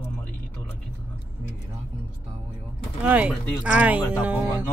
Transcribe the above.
Amarillito, blanquito, ¿no? Mira cómo estaba yo. Ay, hombre, tío, ay, hombre, no. Tampoco.